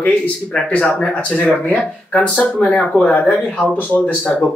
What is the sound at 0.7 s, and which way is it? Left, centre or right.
Speech, left.